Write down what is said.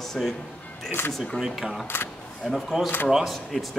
Say, this is a great car. And of course for us, it's